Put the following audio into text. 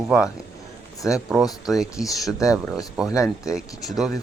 Уваги. Це просто якісь шедеври. Ось погляньте, які чудові.